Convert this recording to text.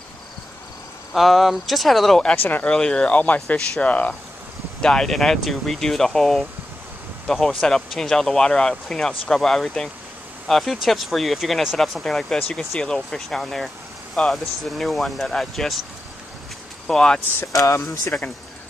Just had a little accident earlier. All my fish died, and I had to redo the whole setup, change all the water out, clean out, scrub out everything. A few tips for you if you're gonna set up something like this. You can see a little fish down there. This is a new one that I just bought. Let me see if I can.